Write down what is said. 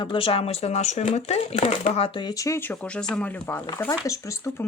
Наближаємось до нашої мети, як багато ячеєчок уже замалювали. Давайте ж приступимо.